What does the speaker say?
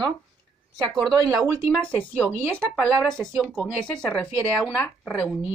Se acordó en la última sesión. Y esta palabra sesión con S se refiere a una reunión.